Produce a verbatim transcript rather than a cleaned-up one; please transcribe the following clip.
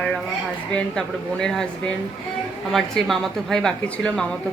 আর আমার হাজব্যান্ড, তারপরে বোনের হাজব্যান্ড, আমার যে মামাতো ভাই বাকি ছিল, মামাতো।